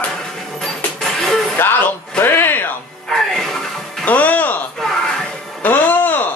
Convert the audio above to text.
Got him. Bam!